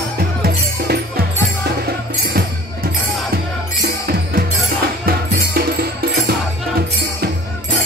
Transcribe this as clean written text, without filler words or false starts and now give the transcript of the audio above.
(no speech)